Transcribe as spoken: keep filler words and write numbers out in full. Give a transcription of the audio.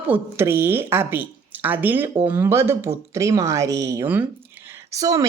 പുത്രീ അപി, അതിൽ ഒമ്പത് പുത്രിമാരെയും. സോ.